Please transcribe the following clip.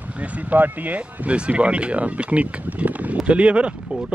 देसी पार्टी है, देसी पार्टी है, पिकनिक। चलिए फिर।